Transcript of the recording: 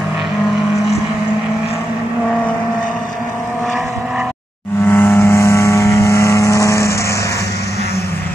(no speech)